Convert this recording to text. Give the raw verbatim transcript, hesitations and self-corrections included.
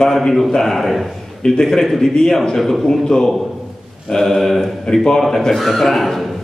Farvi notare, il decreto di Via a un certo punto eh, riporta questa frase.